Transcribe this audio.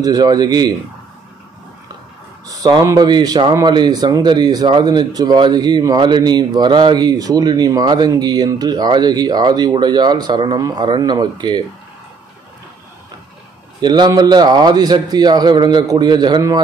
சாஜகி சாம்பவி ஷாமலி சங்கரி சாதினச்சுவாஜகி மாலினி வராகி சூலினி மாதங்கி என்று ஆஜகி ஆதி உடையால் சரணம் அரண் நமக்கே. எல்லாம் வல்ல ஆதிசக்தியாக விளங்கக்கூடிய ஜெகன்மா.